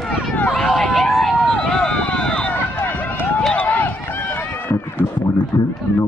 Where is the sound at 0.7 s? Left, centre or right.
Centre.